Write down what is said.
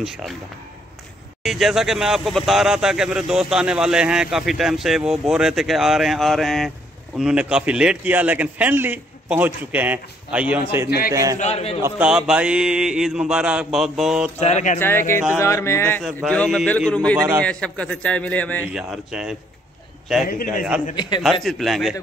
इंशाअल्लाह। जैसा कि मैं आपको बता रहा था कि मेरे दोस्त आने वाले हैं, काफ़ी टाइम से वो बोल रहे थे कि आ रहे हैं आ रहे हैं, उन्होंने काफ़ी लेट किया लेकिन फाइनली पहुंच चुके हैं। आइए उनसे ईद मिलते हैं। आफ्ताब भाई ईद मुबारक बहुत बहुत। चाय के इंतजार में है, जो हमें बिल्कुल उम्मीद नहीं है शफकत से चाय मिले हमें। यार चाय चाय क्या यार, हर चीज़ पिलाएंगे।